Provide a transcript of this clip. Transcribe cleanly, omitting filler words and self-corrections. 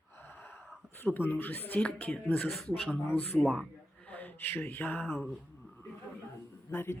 Зроблено вже стільки незаслуженого зла, що я навіть.